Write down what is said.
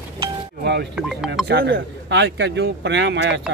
हुआ उसके विषय में आप क्या कहेंगे? आज का जो परिणाम आया।